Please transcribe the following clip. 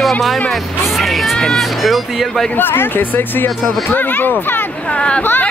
Det var mig, mand. Satans. Øv, det hjælper ikke en skid. Kan I slet ikke se, at jeg har taget forklædning på?